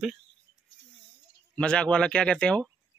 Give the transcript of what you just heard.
मजाक वाला क्या कहते हैं वो?